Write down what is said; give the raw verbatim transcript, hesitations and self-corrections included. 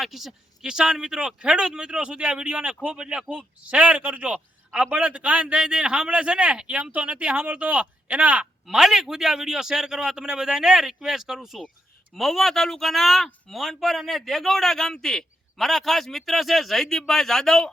Kiss- કિસાન મિત્રો, ખેડૂત મિત્રો સુધી આ વિડીયોને ખૂબ એટલે ખૂબ શેર કરજો. આ બળદ કાન દઈ દઈને સાંભળે છે ને, એમ તો નથી સાંભળતો, એના માલિક સુધી આ વિડીયો શેર કરવા તમને બધાને રિક્વેસ્ટ કરું છું. મહુવા તાલુકાના મોહનપર અને દેગવડા ગામથી મારા ખાસ મિત્ર છે જયદીપભાઈ જાદવ.